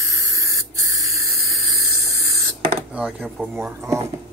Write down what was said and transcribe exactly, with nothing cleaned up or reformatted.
Oh, I can't put more. Um.